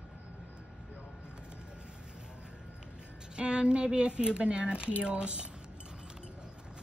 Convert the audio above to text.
And maybe a few banana peels.